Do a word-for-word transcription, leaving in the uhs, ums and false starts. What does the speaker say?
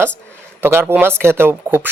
তো কার্পু মাছ খেতেও খুব।